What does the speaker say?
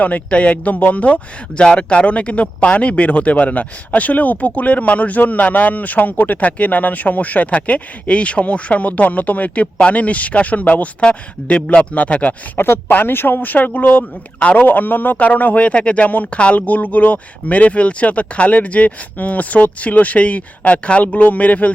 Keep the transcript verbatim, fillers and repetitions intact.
অনেকটাই একদম বন্ধ, যার কারণে কিন্তু পানি বের হতে পারে না। আসলে উপকূলের মানুষজন নানান সংকটে থাকে, নানান সমস্যায় থাকে। এই সমস্যার মধ্যে অন্যতম একটি পানি নিষ্কাশন ব্যবস্থা ডেভেলপ না থাকা। অর্থাৎ পানি সমস্যাগুলো আরও অন্যান্য কারণে হয়ে থাকে, যেমন খালগুলগুলো মেরে ফেলছে, অর্থাৎ খালের যে স্রোত ছিল সেই খালগুলো মেরে ফেলছে।